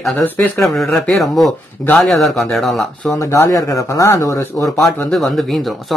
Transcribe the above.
அதாவது space craft விடுறப்பே ரொம்ப காலியா தான் இருக்கும் அந்த இடம்லாம். ஸோ அந்த காலியா இருக்கிறப்பெல்லாம் அந்த ஒரு பார்ட் வந்து வந்து வீந்துரும். ஸோ.